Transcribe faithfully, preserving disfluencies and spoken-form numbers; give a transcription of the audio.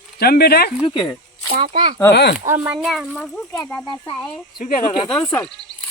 ચમ બેટા? શું કે? કાકા, હા. મને આમાં શું કહેતા હતા સાહેબ? શું કહેતા હતા? સાહેબ?